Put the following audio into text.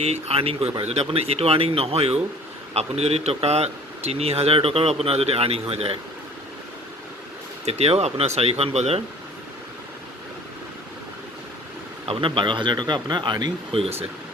Earning কৰিব পাৰে। যদি আপোনাৰ এইটো আৰ্নিং নহয়ও, আপুনি যদি টকা 3000 টকাৰো আপোনাৰ যদি আৰ্নিং হৈ যায়, তেতিয়াও আপোনাৰ চাৰিখন বজাৰ আপোনাৰ 12,000 টকা আপোনাৰ আৰ্নিং হৈ গৈছে।